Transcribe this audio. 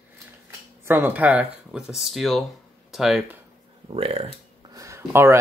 From a pack with a steel type rare.